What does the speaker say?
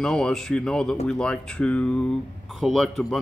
Know us, you know that we like to collect a bunch.